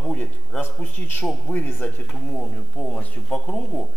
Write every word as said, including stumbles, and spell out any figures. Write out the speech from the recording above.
Будет распустить шов, вырезать эту молнию полностью по кругу.